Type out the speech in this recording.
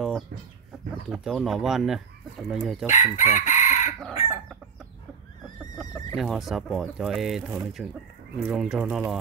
Tụi cháu nó van nè, tụi nó giờ cháu không cho nên họ sợ bỏ cho e thầu nó chừng rong cho nó là.